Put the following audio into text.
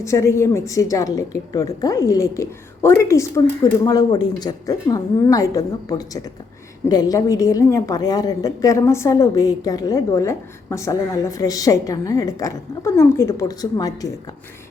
ചെറിയ മിക്സി ജാറിലേക്ക് ഇട്ട് കൊടുക്കുക. ഇതിലേക്ക് 1 ടീസ്പൂൺ കുരുമുളക് പൊടിയും ചേർത്ത് നന്നായിട്ടൊന്ന് പൊടിച്ചെടുക്കുക. എന്റെ എല്ലാ വീഡിയോയിലും ഞാൻ പറയാറുണ്ട്, ഗരം മസാല ഉപയോഗിക്കാറില്ല, ഇതുപോലെ മസാല നല്ല ഫ്രഷായിട്ടാണ് എടുക്കാറുള്ളത്. അപ്പോൾ നമുക്കിത് പൊടിച്ച് മാറ്റി വെക്കാം.